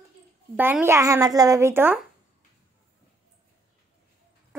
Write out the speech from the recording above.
बन गया है मतलब अभी तो।